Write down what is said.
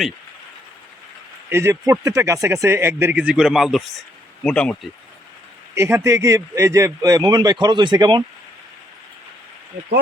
এই যে প্রত্যেকটা গাছে গাছে 1-1.5 কেজি করে মাল ধরছে মোটামুটি। এখান থেকে কি এই যে মোমেন ভাই খরচ হয়েছে কেমন?